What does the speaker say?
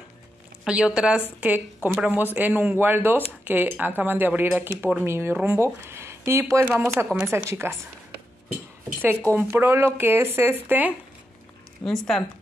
Y otras que compramos en un Waldos que acaban de abrir aquí por mi rumbo. Y pues vamos a comenzar, chicas. Se compró lo que es este Instant.